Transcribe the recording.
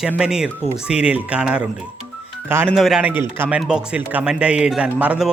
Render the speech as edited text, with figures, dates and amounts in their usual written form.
ചെമ്പനീർ പൂ സീരിയൽ കാണാറുണ്ട്? കാണുന്നവരാണെങ്കിൽ കമൻറ്റ് ബോക്സിൽ കമൻറ്റായി എഴുതാൻ മറന്നു.